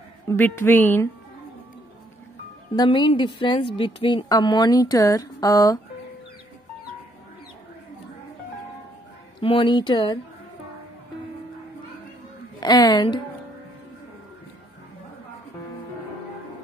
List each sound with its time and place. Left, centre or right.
0.3 s a woman's voice: centre
2.7 s a woman's voice: centre
9.4 s a woman's voice: centre
12.5 s a woman's voice: centre